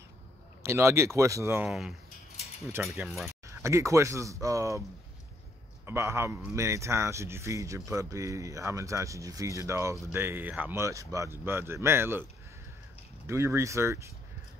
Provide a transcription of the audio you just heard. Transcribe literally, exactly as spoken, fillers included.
You know, I get questions on, Um, let me turn the camera around. I get questions uh, about how many times should you feed your puppy, how many times should you feed your dogs a day, how much, budget, budget. Man, look, do your research.